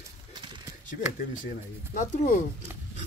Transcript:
Shebi I tell you say na him. Na true.